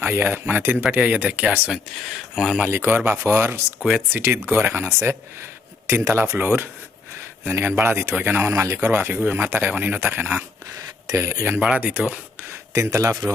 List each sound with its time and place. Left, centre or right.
0.0 s speech: right
0.8 s speech: centre
1.7 s speech: centre
2.6 s speech: right
3.8 s speech: centre
4.1 s speech: right
5.9 s speech: right
8.4 s speech: right
11.1 s speech: right
11.6 s speech: centre
12.7 s speech: right